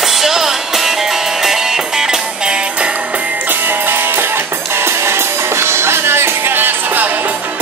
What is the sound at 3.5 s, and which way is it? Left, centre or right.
Music, right.